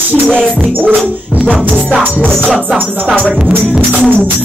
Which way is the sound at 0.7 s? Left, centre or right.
Right.